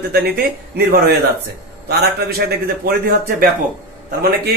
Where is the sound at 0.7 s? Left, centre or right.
Right.